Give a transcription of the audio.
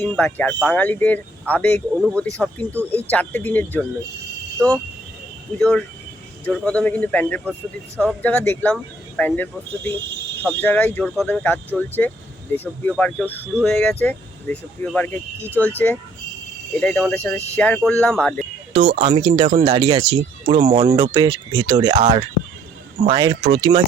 দিন বাকি। আর বাঙালিদের আবেগ অনুভূতি সব কিন্তু এই 4টে দিনের জন্য। তো পুজোর জোর কদমে কিন্তু প্যান্ডেল প্রস্তুতি সব জায়গায় দেখলাম, প্যান্ডেল প্রস্তুতি সব জায়গায় জোর কদমে কাজ চলছে। দেশপ্রিয় পার্কেও শুরু হয়ে গেছে। দেশপ্রিয় পার্কে কী চলছে এটাই তোমাদের সাথে শেয়ার করলাম। আর তো আমি কিন্তু এখন দাঁড়িয়ে আছি পুরো মণ্ডপের ভেতরে, আর মায়ের প্রতিমা।